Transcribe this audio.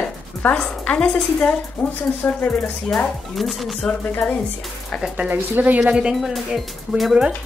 Vas a necesitar un sensor de velocidad y un sensor de cadencia. Acá está la bicicleta, yo la que tengo es la que voy a probar.